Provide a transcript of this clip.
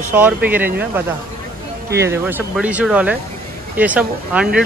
100 रुपये की रेंज में बता। ये देखो, ये सब बड़ी सी डॉल है, ये सब 100।